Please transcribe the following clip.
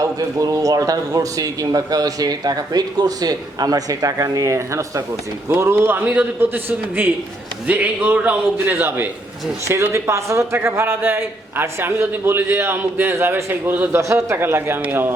কাউকে গরু অল্টার করছি কিংবা সে টাকা পেড করছে, আমরা সেই টাকা নিয়ে হেনস্থা করছি। গরু আমি যদি প্রতিশ্রুতি দিই যে এই গরুটা অমুক দিনে যাবে, সে যদি 5,000 টাকা ভাড়া দেয়, আর আমি যদি বলি যে অমুক দিনে যাবে, সেই গরু যদি 10,000 টাকা লাগে, আমি।